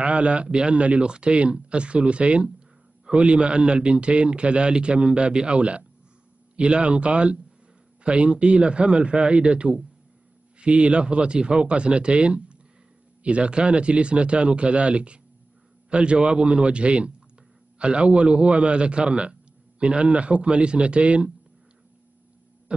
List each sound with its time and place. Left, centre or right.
0.0 s a man's voice: right
22.7 s music: right